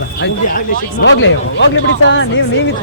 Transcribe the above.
ಹೋಗ್ಲಿ ಹೋಗ್ಲಿ ಬಿಡಿ ಸರ್, ನೀವು.